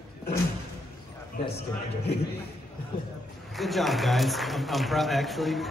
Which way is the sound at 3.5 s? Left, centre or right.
Centre.